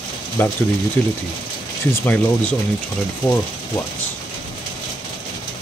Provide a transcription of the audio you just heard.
back to the utility, since my load is only 204 watts.